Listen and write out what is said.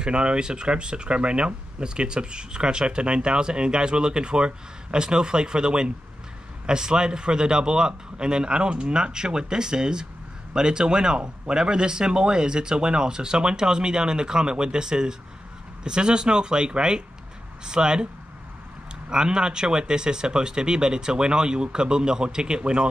If you're not already subscribed, subscribe right now. Let's get Scratch Life to 9,000. And guys, we're looking for a snowflake for the win, a sled for the double up. And then I don't, not sure what this is, but it's a win all. Whatever this symbol is, it's a win all. So someone tells me down in the comment what this is. This is a snowflake, right? Sled. I'm not sure what this is supposed to be, but it's a win all. You kaboom the whole ticket, win all.